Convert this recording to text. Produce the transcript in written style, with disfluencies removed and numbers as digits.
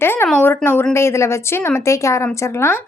நம்ம உருட்டின உருண்டை இதில் வச்சு நம்ம தேய்க்க ஆரம்பிச்சிடலாம்.